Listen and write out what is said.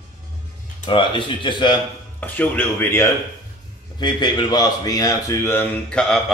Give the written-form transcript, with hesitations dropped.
Alright, this is just a short little video. A few people have asked me how to cut up